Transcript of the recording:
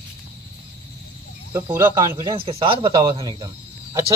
तो पूरा कॉन्फिडेंस के साथ बतावत हन एकदम। अच्छा।